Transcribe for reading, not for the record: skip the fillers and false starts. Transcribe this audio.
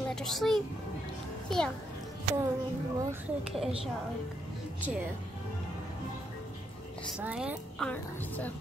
Let her sleep. Yeah. So most of the kids are to Josiah aren't.